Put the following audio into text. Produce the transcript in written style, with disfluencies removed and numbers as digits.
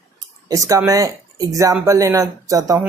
इसका मैं एग्जाम्पल लेना चाहता हूँ।